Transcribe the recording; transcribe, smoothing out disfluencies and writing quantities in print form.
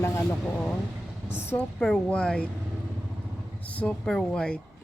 Ng ano ko, oh. Super white. Super white.